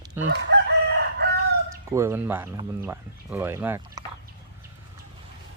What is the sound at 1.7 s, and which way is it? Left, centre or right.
Speech, centre.